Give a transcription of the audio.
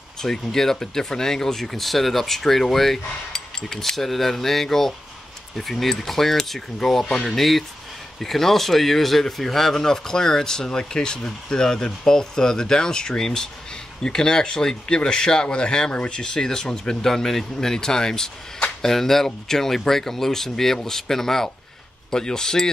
So you can get up at different angles. You can set it up straight away. You can set it at an angle. If you need the clearance, you can go up underneath. You can also use it if you have enough clearance, and like case of both the downstreams, you can actually give it a shot with a hammer, which you see this one's been done many, many times, and that'll generally break them loose and be able to spin them out. But you'll see